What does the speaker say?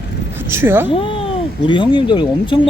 후추야? 우리 형님들 엄청.